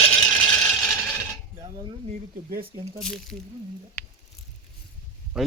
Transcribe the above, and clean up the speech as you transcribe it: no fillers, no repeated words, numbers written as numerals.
ಯಾವಾಗಲೂ ನೀರು, ಬೇಸಿಗೆ ಎಂಥ ಬೇಸಿಗೆ ಇದ್ರೂ ನೀರು.